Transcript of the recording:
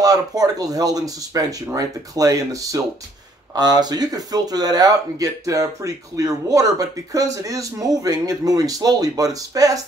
lot of particles held in suspension, right? The clay and the silt. So you could filter that out and get pretty clear water, but because it is moving, it's moving slowly, but it's fast.